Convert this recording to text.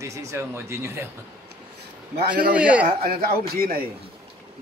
This is ngo jinyu de. Ma anya ta ahum si nai.